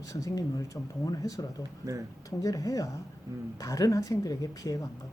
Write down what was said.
선생님을 좀 동원을 해서라도 네. 통제를 해야 다른 학생들에게 피해가 안 가고.